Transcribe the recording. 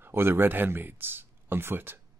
or the Red Handmaids on foot.